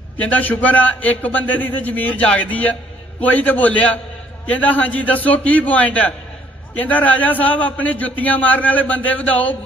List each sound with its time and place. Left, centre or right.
0.2 s a man's voice: centre